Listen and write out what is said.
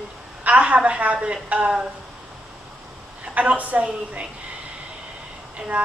I have a habit of, I don't say anything. And